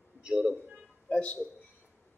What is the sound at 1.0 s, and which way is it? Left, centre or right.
Speech, left.